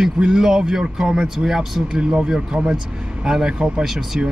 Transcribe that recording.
We love your comments, we absolutely love your comments, and I hope I shall see you.